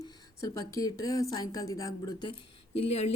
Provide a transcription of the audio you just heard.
ಸ್ವಲ್ಪ ಅಕ್ಕಿ ಇಟ್ಟರೆ ಸಾಯಂಕಾಲದ ಇದಾಗ್ಬಿಡುತ್ತೆ. ಇಲ್ಲಿ ಹಳ್ಳಿ.